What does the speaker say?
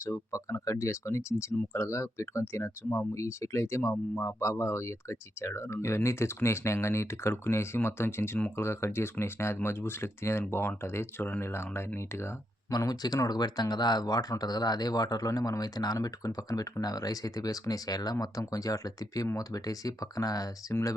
పక్కన కట్ చేసుకొని చిన్న చిన్న ముక్కలుగా పెట్టుకొని తినొచ్చు. ఈ చెట్లు అయితే మా మా బాబా ఎత్తుకొచ్చి ఇచ్చాడు. ఇవన్నీ తెచ్చుకునేసినా ఇంకా నీట్ కడుక్కునేసి మొత్తం చిన్న చిన్న ముక్కలుగా కట్ చేసుకునేసిన. అది మజ్బూస్లోకి తినేదానికి బాగుంటది. చూడండి ఇలా ఉన్నాయి నీట్గా. మనము చికెన్ ఉడకబెడతాం కదా, ఆ వాటర్ ఉంటుంది కదా, అదే వాటర్లోనే మనం అయితే నానబెట్టుకుని పక్కన పెట్టుకున్న రైస్ అయితే వేసుకునేసేయాల. మొత్తం కొంచెం అట్లా తిప్పి మూత పెట్టేసి పక్కన సిమ్లో.